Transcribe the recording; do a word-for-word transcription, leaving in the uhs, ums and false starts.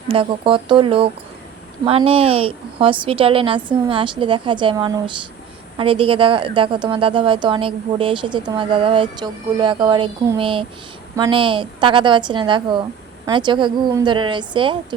দেখো কত লোক, মানে হসপিটালে নার্সিংহোমে আসলে দেখা যায় মানুষ। আর এদিকে দেখো তোমার দাদাভাই তো অনেক ভোরে এসেছে, তোমার দাদাভাইয়ের চোখগুলো একেবারে ঘুমে মানে তাকাতে পারছে না, দেখো মানে চোখে ঘুম ধরে রয়েছে।